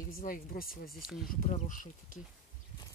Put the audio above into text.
Взяла их, бросила здесь, они уже проросшие такие.